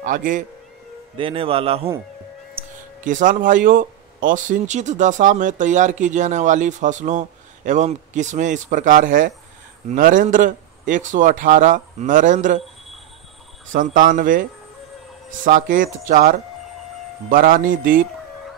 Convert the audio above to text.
आगे देने वाला हूं। किसान भाइयों, असिंचित दशा में तैयार की जाने वाली फसलों एवं किस्में इस प्रकार है। नरेंद्र 118, नरेंद्र 97, साकेत 4, बरानी दीप।